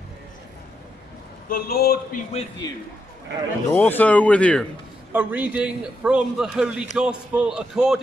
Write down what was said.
The Lord be with you. And also with you. A reading from the Holy Gospel according